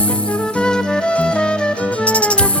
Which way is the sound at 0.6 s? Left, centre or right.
Left.